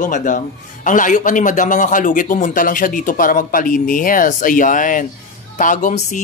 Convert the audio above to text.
Madam. Ang layo pa ni Madam, mga kalugit, pumunta lang siya dito para magpalinis. Ayan. Tagum.